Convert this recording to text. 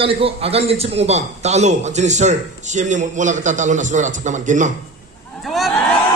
Niko agangenchim ong·oba, da·alo an·chingni sir CM-ni mol·mola gita da·alo na·simang ra·chakna man·genma?